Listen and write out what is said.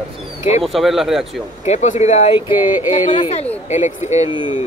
Vamos a ver la reacción. ¿Qué posibilidad hay que el